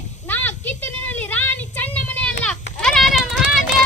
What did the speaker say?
ನಾ ಕಿತ್ತೂರಿನಲ್ಲಿ ರಾಣಿ ಚೆನ್ನಮ್ಮನೇ ಅಲ್ಲ. ಹರ ಹರ ಮಹಾದೇವ.